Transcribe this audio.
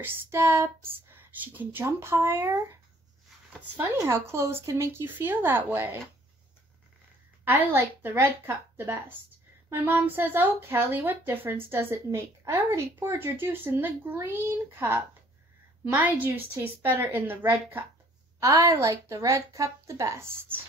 Steps. She can jump higher. It's funny how clothes can make you feel that way. I like the red cup the best. My mom says, "Oh, Kelly, what difference does it make? I already poured your juice in the green cup." My juice tastes better in the red cup. I like the red cup the best.